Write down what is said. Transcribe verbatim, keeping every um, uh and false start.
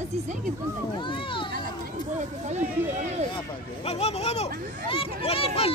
Sí sé que es contagioso. Vamos, vamos, vamos. Fuerte, fuerte.